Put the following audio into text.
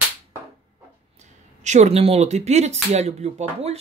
Черный молотый перец я люблю побольше.